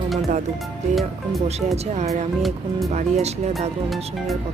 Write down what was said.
আমার দাদু তো এখন বসে আছে, আর আমি এখন বাড়ি আসলে দাদু আমার সঙ্গে আর কথা।